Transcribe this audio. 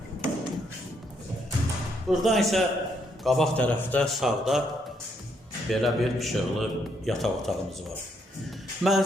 Buradan isə qabaq tərəfdə sağda belə bir işıqlı yataq otağımız var.